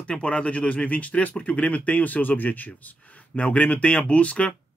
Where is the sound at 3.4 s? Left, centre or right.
Left.